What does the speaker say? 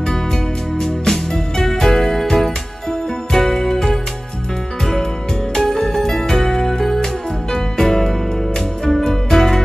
(no speech)